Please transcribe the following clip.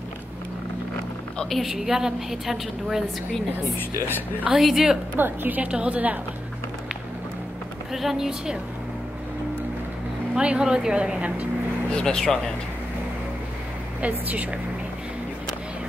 Oh, Andrew, you got to pay attention to where the screen is. You should do it. All you do, look, you have to hold it out. Put it on you too. Why don't you hold it with your other hand? This is my strong hand. It's too short for me.